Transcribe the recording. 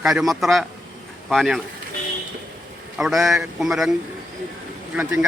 കരുമത്ര പാനയാണ്. അവിടെ കുമരൻ കിണറ്റിൻകര.